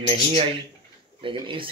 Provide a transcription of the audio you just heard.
नहीं आई, लेकिन इस।